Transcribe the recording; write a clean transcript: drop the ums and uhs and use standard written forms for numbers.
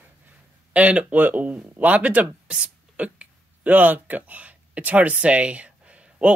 And what happened to... It's hard to say. Well,